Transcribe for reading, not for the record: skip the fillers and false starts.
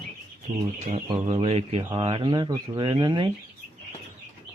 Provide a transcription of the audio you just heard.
Тут великий, гарний, розвинений.